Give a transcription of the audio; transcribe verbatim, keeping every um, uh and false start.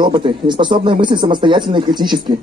Роботы, не способные мыслить самостоятельно и критически.